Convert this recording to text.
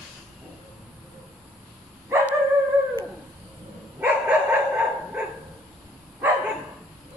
(no speech)